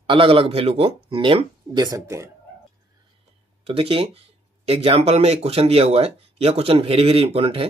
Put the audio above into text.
अलग अलग वैल्यू को नेम दे सकते हैं। तो देखिए एग्जाम्पल में एक क्वेश्चन दिया हुआ है, यह question very very important है।